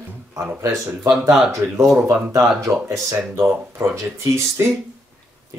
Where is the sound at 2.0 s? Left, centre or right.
Right.